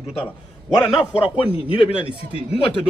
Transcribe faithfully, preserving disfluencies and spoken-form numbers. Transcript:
Jo t'a la. Wala n'a fɔra ko nin nin de bɛna nin citer, n kɔni tɛ.